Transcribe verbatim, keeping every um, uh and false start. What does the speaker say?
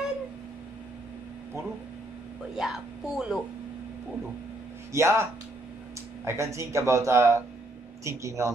Pulu? Oh, yeah, pulo. Pulo. Yeah, I can think about uh, thinking on.